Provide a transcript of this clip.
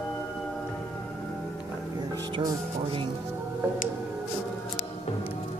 God, you're still recording.